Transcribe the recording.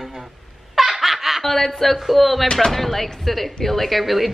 Oh, that's so cool. My brother likes it. I feel like I really